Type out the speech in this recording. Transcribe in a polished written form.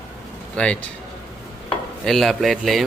Right, எல்லா பிளேட்லேயும்.